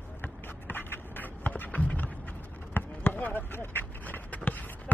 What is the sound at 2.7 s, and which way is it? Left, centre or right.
Basketball bounce, left.